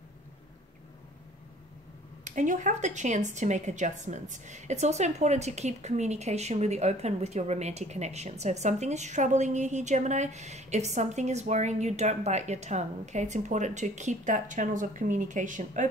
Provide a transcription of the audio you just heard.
And you'll have the chance to make adjustments. It's also important to keep communication really open with your romantic connection. So if something is troubling you here, Gemini, if something is worrying you, don't bite your tongue, okay? It's important to keep that channels of communication open.